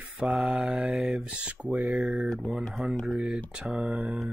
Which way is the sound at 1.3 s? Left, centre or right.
Centre.